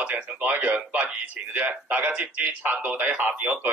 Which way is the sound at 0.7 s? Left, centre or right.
Right.